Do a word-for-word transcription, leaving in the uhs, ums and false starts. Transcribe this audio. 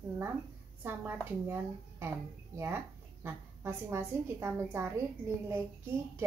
enam sama dengan N ya. Nah, masing-masing kita mencari nilai Q.